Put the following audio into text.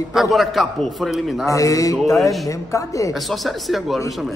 Agora acabou, foram eliminados. Eita, é mesmo, cadê? É só Série C agora, viu, também.